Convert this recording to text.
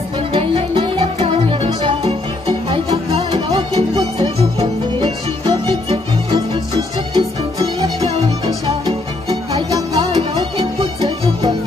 Lângă el, ia ca uite așa. Hai da, hai da, o chimpuță după fluier și gopiță, când costă și șoptis cuță, ia ca uite așa. Hai da, hai da, o chimpuță după.